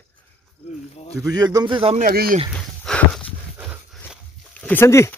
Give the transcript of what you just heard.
जीतू जी एकदम से सामने आ गई है। किशन जी।